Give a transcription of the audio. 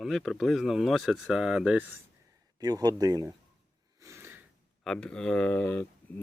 Вони приблизно вносяться десь півгодини. А